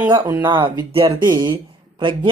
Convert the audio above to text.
ఉన్న విద్యార్థి ప్రజ్ఞ.